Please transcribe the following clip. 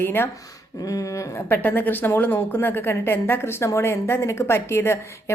അലീന പെട്ടെന്ന് കൃഷ്ണമോള് നോക്കുന്നതൊക്കെ കണ്ടിട്ട്, എന്താ കൃഷ്ണമോളെ, എന്താ നിനക്ക് പറ്റിയത്?